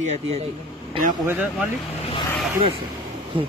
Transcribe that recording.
ඇති ඇති. මෙයා කොහෙද මල්ලි? අකුරැස්ස.